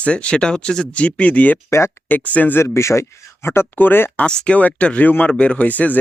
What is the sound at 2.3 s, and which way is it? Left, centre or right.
Speech, left.